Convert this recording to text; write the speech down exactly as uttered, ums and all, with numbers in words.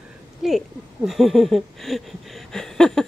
Dali.